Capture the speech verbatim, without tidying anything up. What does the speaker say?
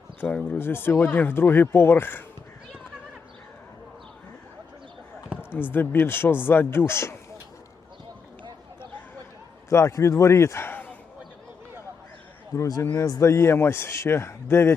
Так, друзі, сьогодні другий поверх. Здебільшого за дюш. Так, від воріт. Друзі, не здаємось. Ще дев'ять.